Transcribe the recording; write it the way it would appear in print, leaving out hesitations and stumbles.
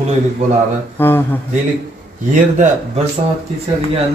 Qulaylik bo'ladi. Deylik, yerda 1 soat kesadigan.